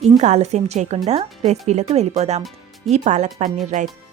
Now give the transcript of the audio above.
ఇంకా ఆలస్యం చేయకుండా రెసిపీలోకి వెళ్ళిపోదాం. ఈ పాలక్ పన్నీర్ రైస్.